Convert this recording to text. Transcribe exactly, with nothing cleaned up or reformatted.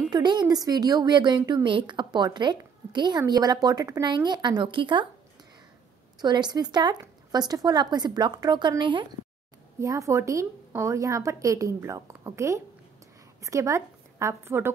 Today in this video we are going to make a portrait. Okay, हम ये वाला portrait बनाएंगे अनोखी का। So let's we start. First of all आपको ऐसे ब्लॉक ड्रॉ करने हैं, यहाँ फोर्टीन और यहाँ पर eighteen block. Okay, इसके बाद आप फोटो।